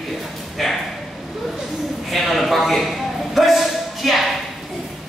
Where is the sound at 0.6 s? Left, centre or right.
Centre.